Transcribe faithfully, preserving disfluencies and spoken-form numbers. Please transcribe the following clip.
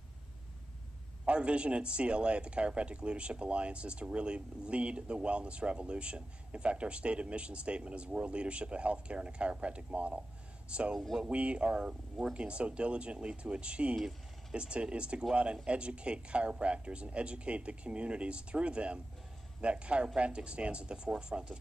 Our vision at C L A, at the Chiropractic Leadership Alliance, is to really lead the wellness revolution. In fact, our stated mission statement is world leadership of healthcare and a chiropractic model. So what we are working so diligently to achieve is to, is to go out and educate chiropractors and educate the communities through them that chiropractic stands at the forefront of